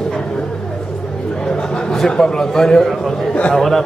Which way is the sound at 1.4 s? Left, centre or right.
Centre.